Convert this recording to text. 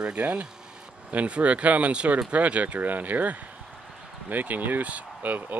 Again, and for a common sort of project around here, making use of